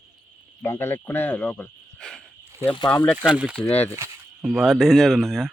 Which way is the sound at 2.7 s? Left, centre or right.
Left.